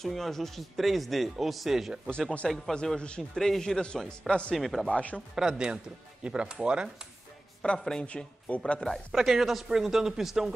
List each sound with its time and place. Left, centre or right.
0.0 s speech: centre
2.0 s a man's voice: centre
4.3 s speech: centre
4.6 s speech: centre
4.8 s speech: left
5.3 s speech: centre
7.6 s speech: centre
8.8 s speech: centre